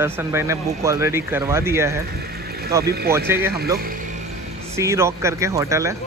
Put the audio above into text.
दर्शन भाई ने book already करवा दिया है, तो अभी पहुँचेंगे हम लोग। सी रॉक करके होटल है।